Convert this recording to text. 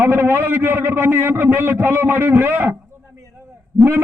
ಅದ್ರ ಒಳಗೆ ಜೇರ್ಗಡ್ದಾನಿ ಏನ್ರ ಮೇಲೆ ಚಾಲೂ ಮಾಡಿದ್ರಿ. ನಿನ್ನ.